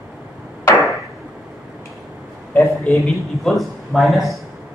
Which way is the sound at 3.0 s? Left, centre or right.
Centre.